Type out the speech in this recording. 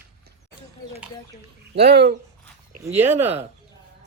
ಏನು?